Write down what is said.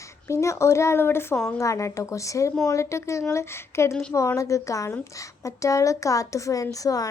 പിന്നെ ഒരാളിവിടെ ഫോൺ കാണാം കേട്ടോ. കുറച്ച് നേരം മോളിട്ടൊക്കെ ഞങ്ങൾ കിടന്ന് ഫോണൊക്കെ കാണും. മറ്റാൾ കാത്തു ഫാൻസും ആണ്.